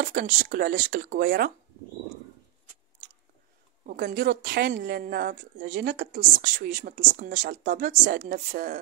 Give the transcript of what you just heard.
كنشكلو على شكل كويره وكنديروا الطحين لأن العجينة كتلصق شوية ما تلصقناش على الطابله، تساعدنا في.